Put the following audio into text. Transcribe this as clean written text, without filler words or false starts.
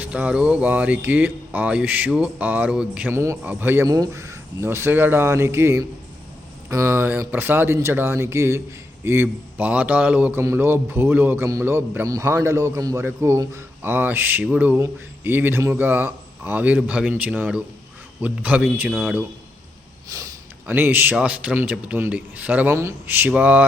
చేస్తారో వారికి ఆయుష్, ఆరోగ్యము, అభయము నొసగడానికి, ప్రసాదించడానికి ఈ పాతాళలోకంలో, భూలోకంలో, బ్రహ్మాండలోకం వరకు ఆ శివుడు ఈ విధముగా ఆవిర్భవించినాడు, ఉద్భవించినాడు అని శాస్త్రం చెబుతుంది. సర్వం శివా.